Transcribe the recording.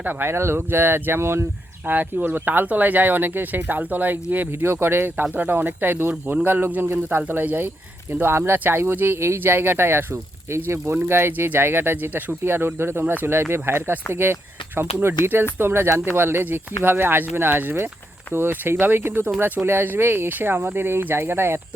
Viral হোক, যেমন কি বলবো, তালতলায় যায় অনেকে, সেই তালতলায় গিয়ে ভিডিও করে। তালতলাটা অনেকটাই দূর, বনগাঁর লোকজন কিন্তু তালতলায় যায়, কিন্তু আমরা চাইবো যে এই জায়গাটায় আসুক। এই যে বনগাঁয় যে জায়গাটা, যেটা সুটিয়া রোড ধরে তোমরা চলে আসবে, ভাইয়ের কাছ থেকে সম্পূর্ণ ডিটেলস তোমরা জানতে পারলে যে কিভাবে আসবে না আসবে, তো সেইভাবেই কিন্তু তোমরা চলে আসবে। এসে আমাদের এই জায়গাটা এত